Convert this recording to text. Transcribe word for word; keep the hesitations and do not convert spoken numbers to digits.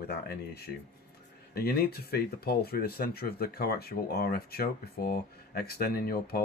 without any issue. Now you need to feed the pole through the center of the coaxial R F choke before extending your pole.